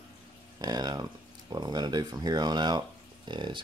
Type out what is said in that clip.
And what I'm going to do from here on out is